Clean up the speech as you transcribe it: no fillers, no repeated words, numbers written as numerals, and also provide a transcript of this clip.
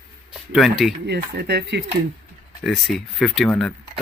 20. Yes, এটা 15. See, 50 manat.